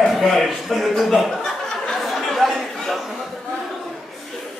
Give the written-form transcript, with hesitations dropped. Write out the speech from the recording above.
Пхаєш, та не туди.